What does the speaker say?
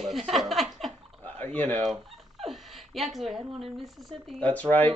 So, you know. Yeah, because we had one in Mississippi. That's right.